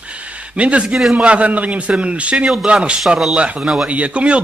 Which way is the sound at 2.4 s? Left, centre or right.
Centre.